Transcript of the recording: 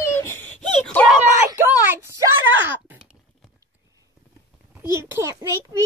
Oh my god, shut up! You can't make me.